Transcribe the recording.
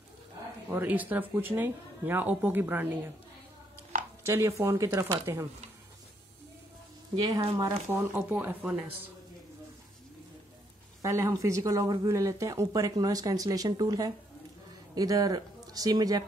और इस तरफ कुछ नहीं, यहाँ ओप्पो की ब्रांडिंग है। चलिए फ़ोन की तरफ आते हैं। ये है हमारा phone Oppo F1s। पहले हम फिजिकल ओवरव्यू ले लेते हैं। ऊपर एक noise cancellation tool है, इधर सिम इजेक्ट।